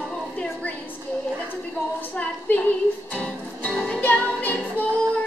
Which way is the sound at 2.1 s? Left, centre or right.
Left.